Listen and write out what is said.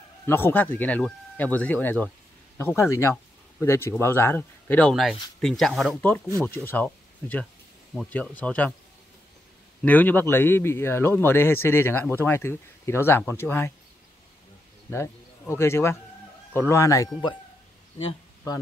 Nó không khác gì cái này luôn. Em vừa giới thiệu cái này rồi, nó không khác gì nhau. Bây giờ chỉ có báo giá thôi. Cái đầu này tình trạng hoạt động tốt cũng 1,6 triệu, được chưa? 1.600.000. Nếu như bác lấy bị lỗi MD hay CD chẳng hạn, một trong hai thứ thì nó giảm còn 1,2 triệu. Đấy, ok chưa bác? Còn loa này cũng vậy nhá. Loa